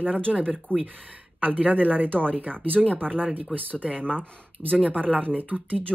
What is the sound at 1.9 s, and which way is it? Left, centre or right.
Speech, right.